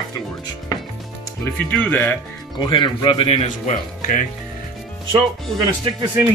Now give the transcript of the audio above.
Afterwards. But if you do that, go ahead and rub it in as well, okay? So we're gonna stick this in.